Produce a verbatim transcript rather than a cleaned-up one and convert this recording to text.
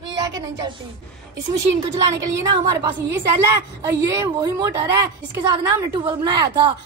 है कि नहीं चलती। इस मशीन को चलाने के लिए ना हमारे पास ये सेल है और ये वही मोटर है जिसके साथ ना हमने ट्यूबवेल बनाया था।